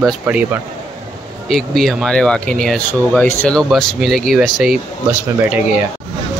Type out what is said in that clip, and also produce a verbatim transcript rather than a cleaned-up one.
बस पड़ी है, पर एक भी हमारे बाकी नहीं है। सो गाइस चलो बस मिलेगी, वैसे ही बस में बैठे गए।